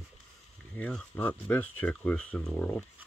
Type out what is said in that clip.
Yeah, not the best checklist in the world.